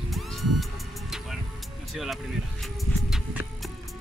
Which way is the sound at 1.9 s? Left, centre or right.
Centre.